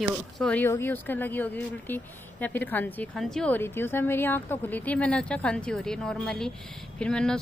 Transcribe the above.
सो रही होगी, उसके लगी होगी उल्टी या फिर खांसी खांसी हो रही थी उसे। मेरी आंख तो खुली थी, मैंने सोचा खांसी हो रही है नॉर्मली। फिर मैंने।